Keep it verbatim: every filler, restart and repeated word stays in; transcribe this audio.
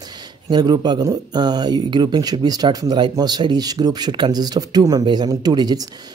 ഇങ്ങനെ group ആക്കുന്നു. Grouping should be start from the right most side. Each group should consist of two members, I mean two digits.